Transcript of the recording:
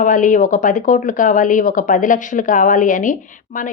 కావాలి, ఒక 10 కోట్లు కావాలి, ఒక 10 లక్షలు కావాలి అని మన.